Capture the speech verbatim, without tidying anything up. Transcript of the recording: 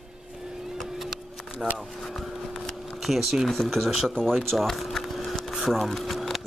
Now, can't see anything because I shut the lights off from.